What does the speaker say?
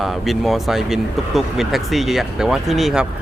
วินมอไซค์วินตุ๊กๆวินแท็กซี่เยอะแยะแต่ว่าที่นี่ครับ